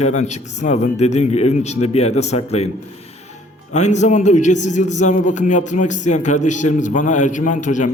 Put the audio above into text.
Bilgisayardan çıktısını alın. Dediğim gibi evin içinde bir yerde saklayın. Aynı zamanda ücretsiz yıldızname bakımı yaptırmak isteyen kardeşlerimiz bana Ercüment Hocam.